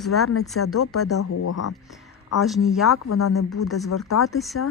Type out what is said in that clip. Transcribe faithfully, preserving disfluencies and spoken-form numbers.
Звернеться до педагога. Аж ніяк вона не буде звертатися.